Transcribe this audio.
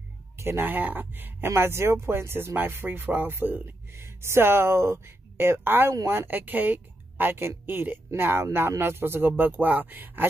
can I have? And my 0 points is my free-for-all food. So if I want a cake, I can eat it. Now, I'm not supposed to go buck wild. I